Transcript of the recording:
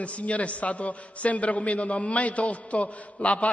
Il Signore è stato sempre con me, non ho mai tolto la pace.